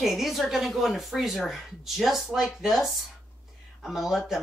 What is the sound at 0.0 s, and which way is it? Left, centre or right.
Speech, centre.